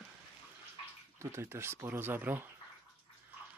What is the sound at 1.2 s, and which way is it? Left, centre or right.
Speech, right.